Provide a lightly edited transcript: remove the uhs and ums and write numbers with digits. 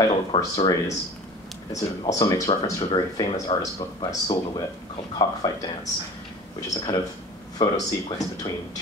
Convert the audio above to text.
Title, of course, Sorry, it also makes reference to a very famous artist book by Sol LeWitt called Cockfight Dance, which is a kind of photo sequence between